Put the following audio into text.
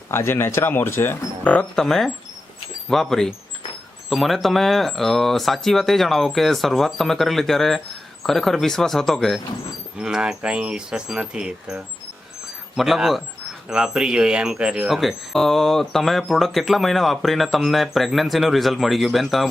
આ જે નેચરામોર છે, પ્રોડક્ટ તમે વાપરી, તો મને તમે સાચી વાત એ જણાવો કે શરૂઆત તમે કરેલી ત્યારે ખરેખર વિશ્વાસ હતો કે? ના, કંઈ વિશ્વાસ નથી તો. મતલબ વાપરી જોઈએ એમ કર્યું. ઓકે, તમે પ્રોડક્ટ કેટલા મહિના વાપરીને તમને પ્રેગ્નન્સીનું રિઝલ્ટ મળી ગયું, બેન? તમે?